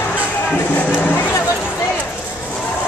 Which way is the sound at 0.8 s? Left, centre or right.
Left.